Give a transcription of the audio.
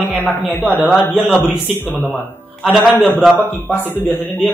Enaknya itu adalah dia nggak berisik teman-teman. Ada kan beberapa kipas itu biasanya dia